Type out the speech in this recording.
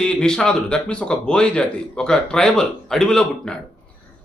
నిషాదుడు, that means ఒక బోయ జాతి, ఒక ట్రైబల్, అడవిలో పుట్టినాడు.